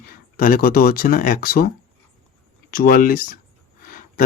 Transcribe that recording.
তাহলে কত হচ্ছে না 144।